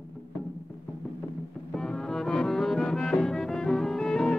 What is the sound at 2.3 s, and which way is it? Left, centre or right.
Music, centre.